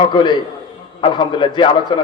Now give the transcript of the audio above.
সকলে আলহামদুলিল্লাহ যে আলোচনা।